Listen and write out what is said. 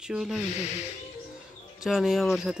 চলে গেছে। জানি আমার সাথে।